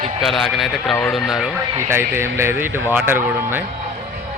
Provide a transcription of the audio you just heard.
ఇక్కడ దాకానైతే క్రౌడ్ ఉన్నారు. ఇటు అయితే ఏం లేదు, ఇటు వాటర్ కూడా ఉన్నాయి.